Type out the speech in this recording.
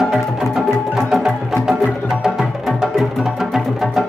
(no speech)